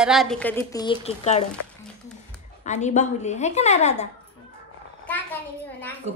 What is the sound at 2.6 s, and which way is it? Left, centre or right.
A woman's voice, left.